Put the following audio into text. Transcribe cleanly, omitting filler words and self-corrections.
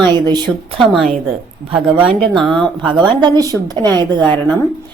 ശുദ്ധമായത്, ഭഗവാൻ തന്നെ ശുദ്ധനായത് കാരണം.